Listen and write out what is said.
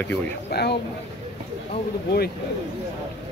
Aqui hoje. É arroba do boi.